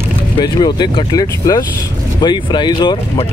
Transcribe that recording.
Veg में होते हैं कटलेट्स प्लस वही फ्राइज और मटर।